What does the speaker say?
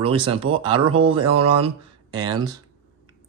Really simple. Outer hole of the aileron and